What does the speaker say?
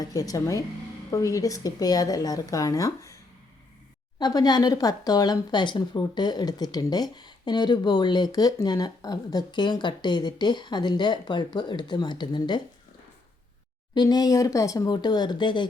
ആക്കി വെച്ചാൽ മതി. അപ്പോൾ വീഡിയോ സ്കിപ്പ് ചെയ്യാതെ എല്ലാവരും കാണുക. അപ്പോൾ ഞാനൊരു 10ഓളം പാഷൻ ഫ്രൂട്ട് എടുത്തിട്ടുണ്ട്. ഇനി ഒരു ബൗളിലേക്ക് ഞാൻ അതൊക്കെയും കട്ട് ചെയ്തിട്ട് അതിന്റെ പൾപ്പ് എടുത്ത് മാറ്റുന്നുണ്ട്. പിന്നെ ഈ ഒരു പാഷൻ ഫ്രൂട്ട് വെറുതെ.